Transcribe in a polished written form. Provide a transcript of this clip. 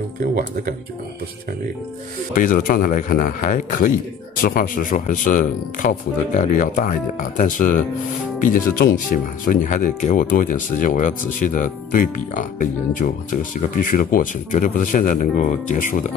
偏碗的感觉啊，不是太那个。杯子的状态来看呢，还可以。实话实说，还是靠谱的概率要大一点啊。但是毕竟是重器嘛，所以你还得给我多一点时间，我要仔细的对比啊，研究，这个是一个必须的过程，绝对不是现在能够结束的。